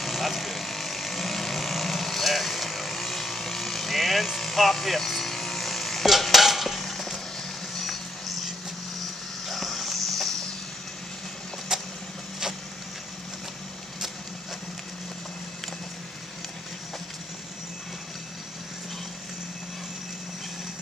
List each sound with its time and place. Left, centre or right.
0.0 s vehicle: centre
6.0 s stir: centre
9.5 s clip-clop: centre
11.7 s vehicle: centre